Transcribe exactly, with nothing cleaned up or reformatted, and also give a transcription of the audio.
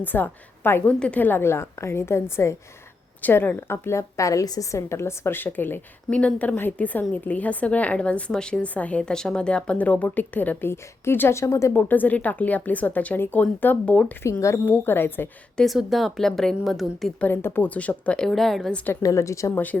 चा पायगुण तिथे लागला आणि त्यांचे चरण आपल्या पॅरालिसिस सेंटरला स्पर्श केले. मी नंतर माहिती सांगितली, ह्या सगळ्या ॲडव्हान्स मशीन्स आहेत. त्याच्यामध्ये आपण रोबोटिक थेरपी की ज्याच्यामध्ये बोटं जरी टाकली आपली स्वतःची आणि कोणतं बोट फिंगर मूव करायचं आहे ते सुद्धा आपल्या ब्रेनमधून तिथपर्यंत पोहोचू शकतं. एवढ्या ॲडव्हान्स टेक्नॉलॉजीच्या मशीन्स.